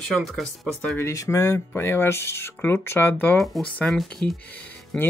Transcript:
Dziesiątkę postawiliśmy, ponieważ klucza do ósemki nie